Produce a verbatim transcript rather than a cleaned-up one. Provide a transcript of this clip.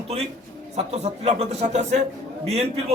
আন্তরিক ছাত্রছাত্রীরা আপনাদের সাথে আছে, বিএনপির।